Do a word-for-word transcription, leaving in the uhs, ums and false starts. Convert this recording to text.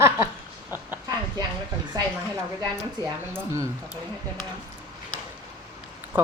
ข้างเคียงแล้วเขาใส่มาให้เราก็ย่านมันเสียมันบ่ อืม เขาก็เลยให้แต่น้ำ